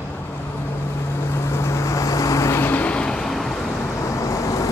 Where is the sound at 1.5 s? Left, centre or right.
Left.